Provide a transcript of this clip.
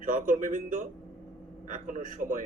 সহকর্মীবৃন্দ, এখনো সময়।